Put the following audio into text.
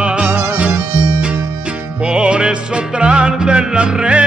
Por eso tras de la